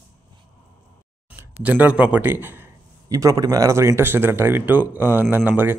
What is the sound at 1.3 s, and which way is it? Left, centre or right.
A man's voice, centre.